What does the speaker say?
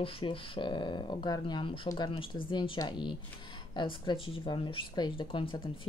Już ogarniam, muszę ogarnąć te zdjęcia i sklecić Wam, już skleić do końca ten film.